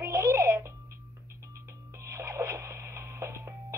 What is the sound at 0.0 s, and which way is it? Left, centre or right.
Music, right.